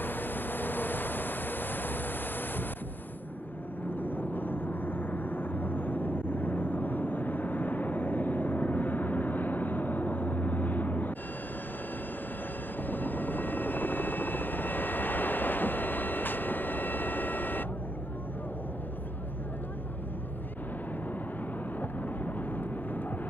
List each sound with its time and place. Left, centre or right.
0.0 s vehicle: left
4.0 s vehicle: left
12.8 s helicopter: left
22.2 s vehicle: left